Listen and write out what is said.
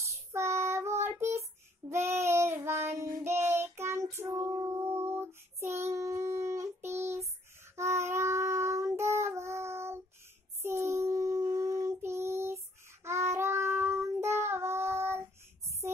For world peace will one day come true. Sing peace around the world. Sing peace around the world.